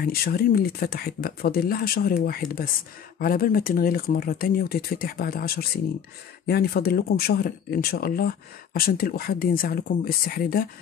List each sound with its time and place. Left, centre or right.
0.0 s speech: left